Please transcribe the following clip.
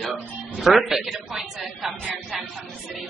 Yep. Perfect. Make it a point to come here every time I come to the city.